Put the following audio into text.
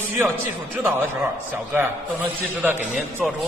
需要技术指导的时候，小哥啊都能及时的给您做出。